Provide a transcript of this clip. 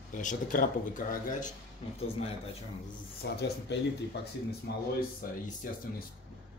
Дальше это краповый карагач, ну, кто знает о чем. Соответственно, пролитый эпоксидной смолой с естественной.